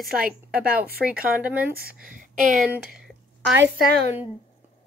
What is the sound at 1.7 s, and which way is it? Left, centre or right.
Speech, right.